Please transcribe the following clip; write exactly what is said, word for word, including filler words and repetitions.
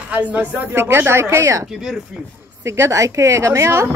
المزاد يا سجاد بشر، ايكيا. كبير فيه. سجاد ايكيا يا جماعة.